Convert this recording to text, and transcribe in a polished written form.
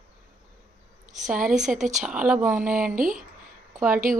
శారీస్ అయితే చాలా బాగున్నాయండి. క్వాలిటీ.